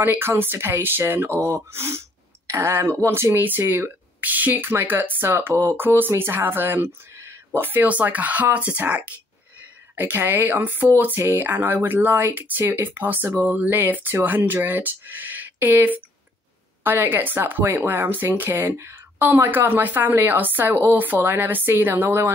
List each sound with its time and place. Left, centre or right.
0.0 s speech: right
7.6 s speech: right
18.8 s a sound: right
19.2 s speech: right